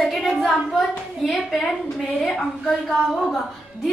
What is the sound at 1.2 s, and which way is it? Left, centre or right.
A woman's voice, centre.